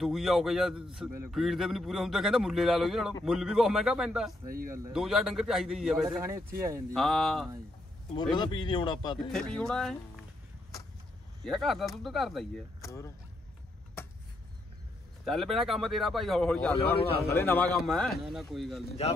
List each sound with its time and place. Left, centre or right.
0.0 s a man's voice: centre
4.5 s speech: right
4.9 s a man's voice: centre
6.9 s a man's voice: centre
8.4 s speech: centre
9.3 s a man's voice: centre
11.4 s a man's voice: centre
12.8 s speech: centre
15.2 s a man's voice: centre